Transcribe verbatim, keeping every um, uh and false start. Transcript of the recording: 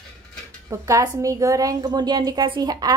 Bekas mie goreng kemudian dikasih